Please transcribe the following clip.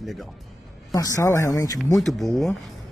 Legal. Uma sala realmente muito boa.